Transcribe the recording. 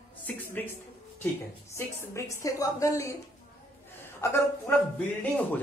6 BRICS थे, ठीक है, 6 ब्रिक्स थे तो आप गन लिए। अगर पूरा बिल्डिंग हो।